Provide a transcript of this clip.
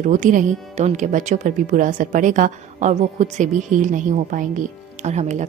रोती रहीं तो उनके बच्चों पर भी बुरा असर पड़ेगा और वो खुद से भी हील नहीं हो पाएंगी। और हमें लगता